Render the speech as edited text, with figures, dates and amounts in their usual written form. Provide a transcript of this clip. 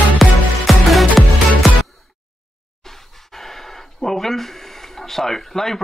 Welcome. So, Labour.